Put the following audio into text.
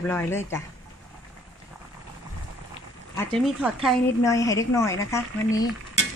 ร้อยเลยจ้ะ อาจจะมีทอดไข่นิดหน่อยให้เด็กหน่อยนะคะ วันนี้